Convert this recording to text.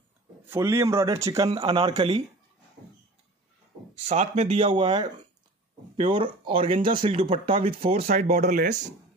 Fully embroidered chikan Anarkali, साथ में दिया हुआ है pure organza silk dupatta with 4 side border lace.